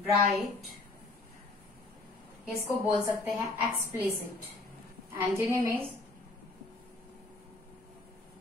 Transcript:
Bright, इसको बोल सकते हैं explicit. Antonym is.